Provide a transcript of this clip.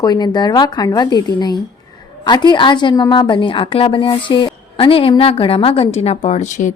કોઈને દરવા ખાંડવા દેતી નહીં. આથી આ જન્મમાં બંને આખલા બન્યા છે અને એમના ગળામાં ઘંટીના પડ છે.